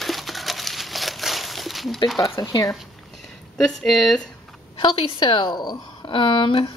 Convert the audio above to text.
Big box in here. This is Healthycell.